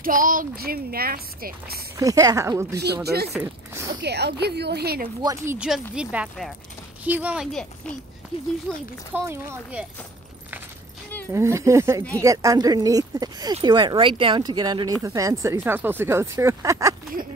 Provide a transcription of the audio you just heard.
Dog gymnastics. Yeah, we'll do some of those too. Okay, I'll give you a hint of what he just did back there. He went like this. He's usually this tall, he went like this. To get underneath. He went right down to get underneath the fence that he's not supposed to go through.